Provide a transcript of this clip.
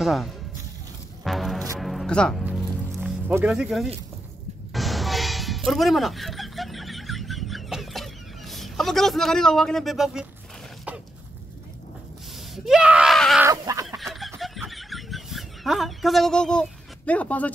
Kasa. Kasa. Ɔ gɛrɛsi gɛrɛsi. O bɔ ne ma na. A fɔ kɛra sinna ka ne ka 5000 bɛɛ bafoué. Ha kasa ko ne ka passeport.